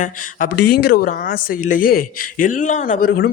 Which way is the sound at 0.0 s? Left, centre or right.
Left.